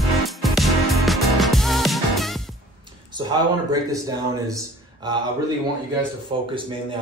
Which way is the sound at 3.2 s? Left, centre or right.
Centre.